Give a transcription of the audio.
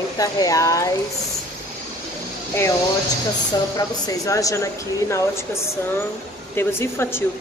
R$ 40. É Ótica Sam pra vocês. Olha a Jana aqui na Ótica Sam. Temos infantil.